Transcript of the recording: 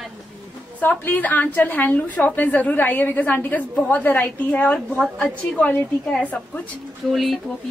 सो आप please Aanchal handloom shop में जरूर आइए, because aunty का बहुत वैरायटी है और बहुत अच्छी क्वालिटी का है सब कुछ। चोली, टोपी।